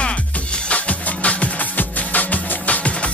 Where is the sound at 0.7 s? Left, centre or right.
Left.